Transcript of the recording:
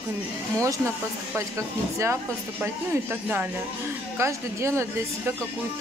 Можно поступать, как нельзя поступать, ну и так далее. Каждый делает для себя какую-то.